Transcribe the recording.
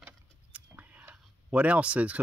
What else?